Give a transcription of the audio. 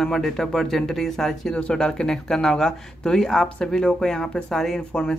Number, date of birth, gender, ये सारी चीज़ दोस्तों डाल के नेक्स्ट करना होगा। तो ही आप सभी लोगों को यहाँ पे सारी इन्फॉर्मेशन।